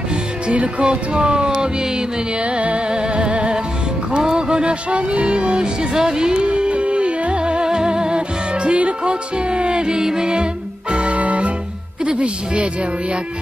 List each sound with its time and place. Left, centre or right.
0.5 s music: right
1.1 s music: right
2.4 s music: right
4.2 s a sound: right
5.2 s music: right
6.4 s music: right
8.7 s music: right
10.9 s music: right